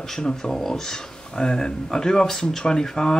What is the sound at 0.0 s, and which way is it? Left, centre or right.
Speech, centre.